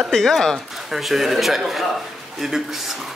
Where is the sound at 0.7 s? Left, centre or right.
Centre.